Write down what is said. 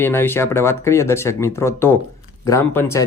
એના વિશે આપણે વાત કરીએ દર્શક મિત્રો, તો ગ્રામ પંચાયત.